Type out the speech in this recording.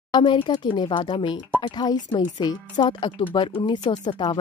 America के नेवादा में 28 मई से 7 अक्टूबर 1957।